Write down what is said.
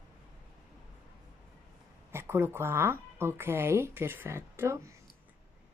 Eccolo qua, ok, perfetto.